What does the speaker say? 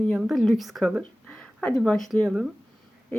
Yanında lüks kalır. Hadi başlayalım.